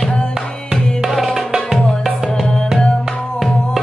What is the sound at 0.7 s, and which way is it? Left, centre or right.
Tabla, centre.